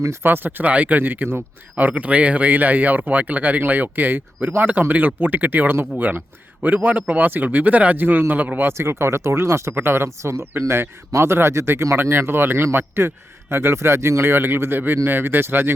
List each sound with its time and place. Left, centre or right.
0.2 s speech: right
1.7 s speech: right
8.8 s a man's voice: right